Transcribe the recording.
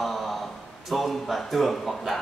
Đôn và Tường hoặc là.